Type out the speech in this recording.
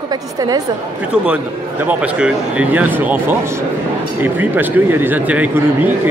Pakistanaise? Plutôt bonne. D'abord parce que les liens se renforcent et puis parce qu'il y a des intérêts économiques.